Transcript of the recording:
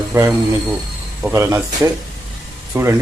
అభిప్రాయం మీకు ఒకవేళ నచ్చితే చూడండి.